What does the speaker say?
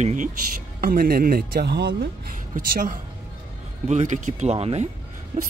Ніч, а мене не тягали, хоча були такі плани. Ну,